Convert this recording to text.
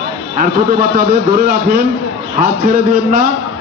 আর ছোট বাচ্চাদের ধরে রাখেন, হাত ছেড়ে দিয়েন না।